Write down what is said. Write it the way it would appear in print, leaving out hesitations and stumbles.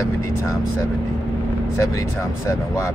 70 times 70. 70 times 7. Why?